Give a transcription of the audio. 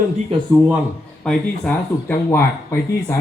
รื่องที่กระทรวง ไปที่สาธารณสุขจังหวัด ไปที่สา